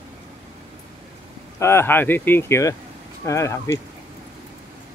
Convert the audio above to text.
啊，行先天橋啦，啊，行先。